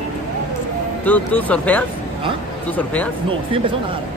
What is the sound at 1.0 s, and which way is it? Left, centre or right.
Speech, centre.